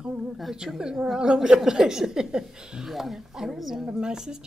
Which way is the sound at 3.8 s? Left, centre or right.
Centre.